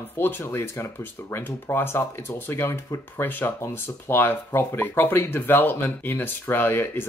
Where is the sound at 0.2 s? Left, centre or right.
Left.